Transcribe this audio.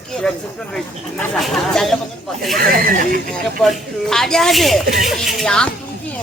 செல்ல கொஞ்சம். அடையாது, இது யான் குஞ்சு.